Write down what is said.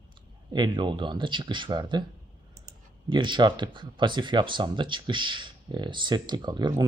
50 olduğu anda çıkış verdi. Giriş artık pasif yapsam da çıkış setli kalıyor. Bunu